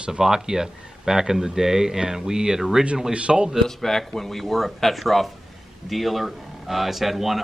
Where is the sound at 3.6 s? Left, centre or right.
Centre.